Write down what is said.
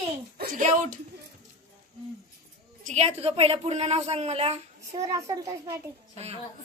चिक्या, उठ. चिक्या, तुझं पहिलं पूर्ण नाव सांग मला. शिवराज संतोष पाटील.